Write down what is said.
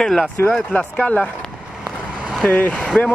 En la ciudad de Tlaxcala vemos.